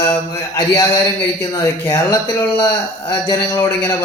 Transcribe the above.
അരിയാഹാരം കഴിക്കുന്നത് കേരളത്തിലുള്ള ജനങ്ങളോട് ഇങ്ങനെ.